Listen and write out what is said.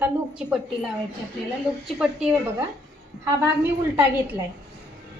आता लूकची पट्टी लावायची आपल्याला. लूकची पट्टी बघा, हा भाग मी उलटा घेतलाय.